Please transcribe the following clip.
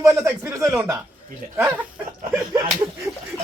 വല്ല എക്സ്പീരിയൻസ് വല്ലതും ഉണ്ടാ? ഇല്ല.